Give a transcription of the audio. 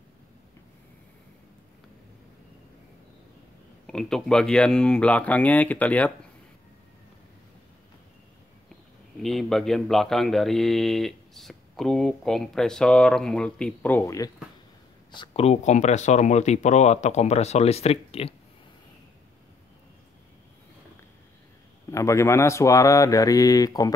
Untuk bagian belakangnya kita lihat. Ini bagian belakang dari skru kompresor Multipro ya. Skru kompresor Multipro atau kompresor listrik ya. Nah, bagaimana suara dari kompresor?